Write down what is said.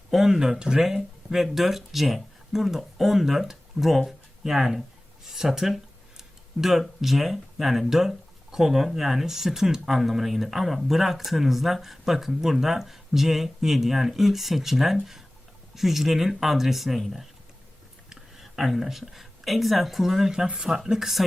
14R ve 4C. Burada 14 row yani satır, 4C yani 4 kolon yani sütun anlamına gelir. Ama bıraktığınızda bakın burada C7 yani ilk seçilen hücrenin adresine gider. Arkadaşlar, Excel kullanırken farklı kısa